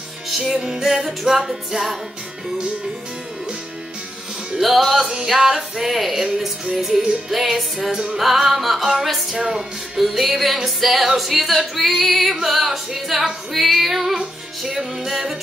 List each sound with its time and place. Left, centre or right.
0.3 s music: centre
4.6 s music: centre
6.1 s music: centre
7.2 s music: centre
7.9 s music: centre
8.2 s music: centre